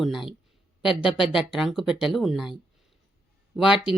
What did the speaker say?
ఉన్నాయి. పెద్ద పెద్ద ట్రంకు పెట్టెలు ఉన్నాయి. వాటిని.